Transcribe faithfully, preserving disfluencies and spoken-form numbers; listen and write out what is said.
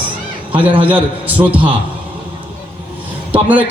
হাজার হাজার শ্রোতা। তো আপনারা।